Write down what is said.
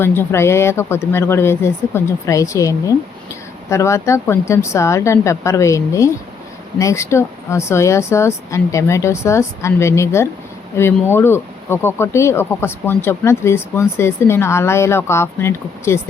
కొంచెం ఫ్రై అయ్యాక కొత్తిమీర కూడా వేసేసి కొంచెం ఫ్రై చేయండి. తర్వాత కొంచెం salt and pepper వేయండి. Next soya sauce and tomato sauce and vinegar, ఇవి మూడు ఒక్కొక్కటి ఒక్కొక్క స్పూన్ చొప్పున 3 స్పూన్స్ వేసి నేను అలా ఇలా ఒక half minute cook చేస్తాను.